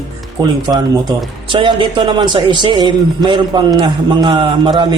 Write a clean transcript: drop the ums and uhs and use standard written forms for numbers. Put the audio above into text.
Cooling fan motor. So yan, dito naman sa ECM, mayroon pang mga marami.